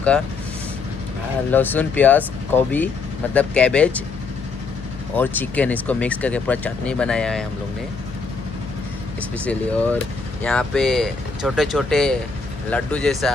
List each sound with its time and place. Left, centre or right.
1.5 s speech: centre
5.1 s speech: centre
9.4 s speech: centre